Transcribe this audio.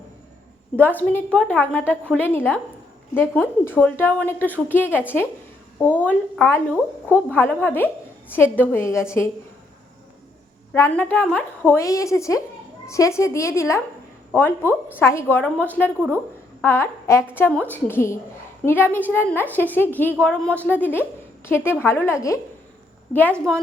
10 minute পর ঢাকনাটা খুলে নিলাম। দেখুন, ঝোলটাও অনেকটা শুকিয়ে গেছে, ওল আলু খুব ভালোভাবে সেদ্ধ হয়ে গেছে। রান্নাটা আমার হয়েই এসেছে। শেষে দিয়ে দিলাম অল্প শাহি গরম মশলার গুঁড়ো আর 1 চামচ ঘি। নিরামিষ রান্না শেষে ঘি গরম মশলা দিলে খেতে ভালো লাগে। গ্যাস বন্ধ।